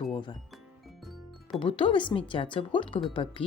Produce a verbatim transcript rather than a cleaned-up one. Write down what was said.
Побутове сміття – це обгортковий папір,